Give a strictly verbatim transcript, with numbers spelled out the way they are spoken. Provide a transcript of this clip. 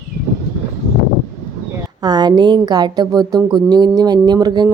ആനയും കാട്ടുപോത്തും കുഞ്ഞു കുഞ്ഞു വന്യമൃഗങ്ങളും.